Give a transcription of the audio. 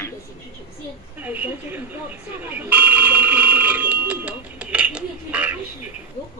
的形式呈现，为观众预告下半年即将推出的节目内容。音乐剧开始，由。